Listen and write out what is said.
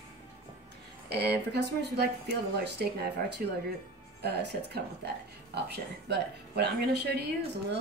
And for customers who like to feel the large steak knife, our two larger sets come with that option. But what I'm going to show to you is a little